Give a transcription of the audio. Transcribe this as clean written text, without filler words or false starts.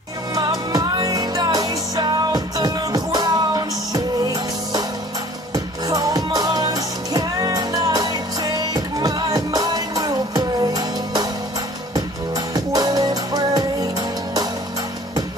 In my mind I shout, the ground shakes. How much can I take? My mind will break. Will it break?